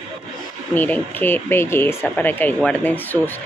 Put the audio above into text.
Miren qué belleza para que ahí guarden sus